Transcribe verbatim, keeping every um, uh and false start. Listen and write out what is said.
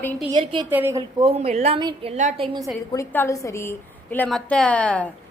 அப்படின்ட்டு இயற்கை தேவைகள் போகும் எல்லாமே எல்லா டைமும் சரி, குளித்தாலும் சரி, இல்லை மற்ற.